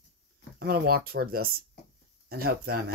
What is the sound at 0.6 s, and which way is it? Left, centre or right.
Speech, right.